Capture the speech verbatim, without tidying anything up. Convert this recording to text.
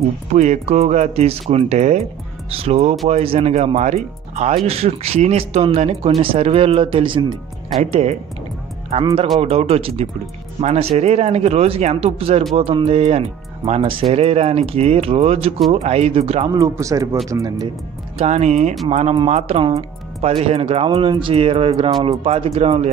ఉప్పు ఎక్కువగా తీసుకుంటే స్లో పాయిజన్గా మారి ఆయుష్ క్షీణిస్తుందని కొన్ని సర్వేల్లో తెలిసింది. అయితే అందరికి ఒక డౌట్ వచ్చింది, ఇప్పుడు మన శరీరానికి రోజుకి ఎంత ఉప్పు సరిపోతుంది అని. మన శరీరానికి రోజుకు ఐదు గ్రాములు ఉప్పు సరిపోతుందండి. కానీ మనం మాత్రం పదిహేను గ్రాముల నుంచి ఇరవై గ్రాములు, పాతి గ్రాములు.